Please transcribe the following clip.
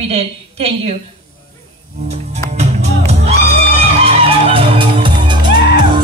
Thank you.